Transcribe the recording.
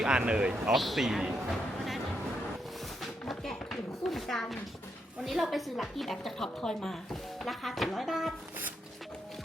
อันเลยอ๋อสี่ มาแกะถุงสุ่มกัน วันนี้เราไปซื้อ lucky bag จากท็อปทอยมา ราคา700 บาท